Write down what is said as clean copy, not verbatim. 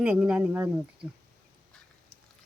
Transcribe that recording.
എങ്ങനെയാണ് നിങ്ങൾ നോക്കിക്കോ.